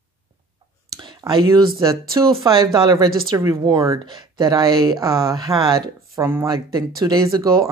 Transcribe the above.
I used the two $5 register reward that I had from, I think, 2 days ago.